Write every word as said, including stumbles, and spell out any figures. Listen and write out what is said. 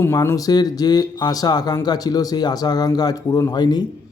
মানুষের যে আশা আকাঙ্ক্ষা ছিল, সেই আশা আকাঙ্ক্ষা আজ পূরণ হয়নি।